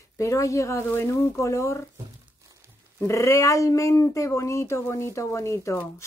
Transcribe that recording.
Pero ha llegado en un color realmente bonito, bonito, bonito.